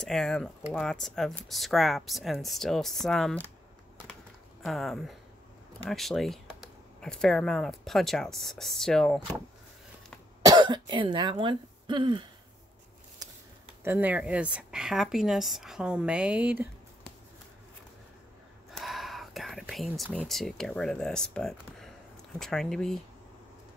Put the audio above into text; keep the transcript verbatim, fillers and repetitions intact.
And lots of scraps and still some, um, actually a fair amount of punch outs still in that one. Then there is Happiness Homemade. Oh, God, it pains me to get rid of this, but I'm trying to be